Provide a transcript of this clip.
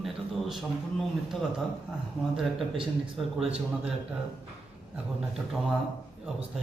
এটা তো সম্পূর্ণ মিথ্যা কথা। হ্যাঁ, ওনাদের একটা পেশেন্ট এক্সপায়ার করেছে, ওনাদের একটা এখন একটা ট্রমা অবস্থায়।